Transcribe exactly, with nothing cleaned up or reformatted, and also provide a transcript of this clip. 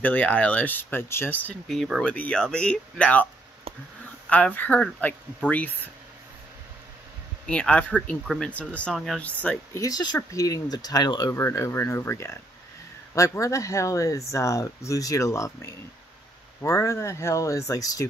Billie Eilish, but Justin Bieber with Yummy. Now, I've heard like brief, you know, I've heard increments of the song, and I was just like, he's just repeating the title over and over and over again. Like, where the hell is uh, Lose You to Love Me? Where the hell is, like, Stupid?